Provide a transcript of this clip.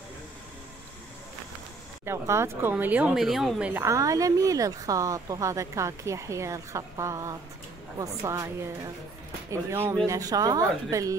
أوقاتكم اليوم اليوم العالمي للخط، وهذا كاك يحيى الخطاط والصايغ. اليوم نشاط.